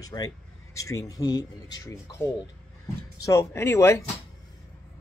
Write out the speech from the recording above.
Right? Extreme heat and extreme cold. So anyway,